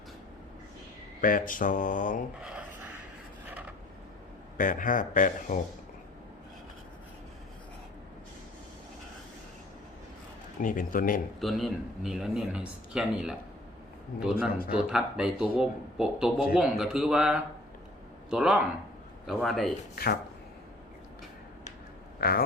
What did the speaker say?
82 85 86 นี่เป็นตัวเน้น ตัวเน้นนี่ละ เน้นให้แค่นี้แหละ ตัวนั้นตัวถัดไป ตัวบ่วงก็ถือว่าตัวรองก็ว่าได้ ครับ เอา